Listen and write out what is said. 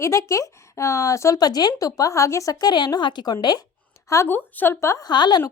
ಇದಕ್ಕೆ ಸ್ವಲ್ಪ ಜೇನುತುಪ್ಪ ಹಾಗೆ ಸಕ್ಕರೆಯನ್ನು ಹಾಕಿಕೊಂಡೆ ಹಾಗೂ ಸ್ವಲ್ಪ ಹಾಲನ್ನು.